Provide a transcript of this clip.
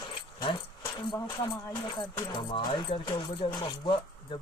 हैं? तुम बहुत कमाई करते हो। कमाई करके ऊपर जब महुआ जब।